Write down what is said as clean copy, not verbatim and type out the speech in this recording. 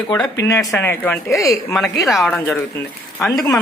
కూడా పిన్నెట్స్ అనేటువంటివి మనకి రావడం జరుగుతుంది. అందుకు మనం.